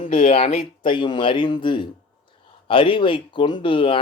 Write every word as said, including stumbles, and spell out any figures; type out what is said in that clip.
அனைத்தையும் அறிந்து, அறிவைக் கொண்டு.